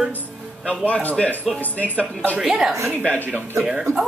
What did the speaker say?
Now watch this. Look, a snake's up in the tree. Get him. Honey badger don't care.